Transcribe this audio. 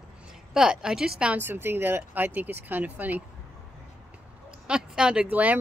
But I just found something that I think is kind of funny. I found a